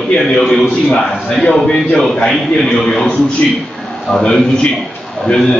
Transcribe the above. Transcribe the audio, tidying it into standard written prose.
电流流进来，那右边就有感应电流流出去，啊，流出去，就是。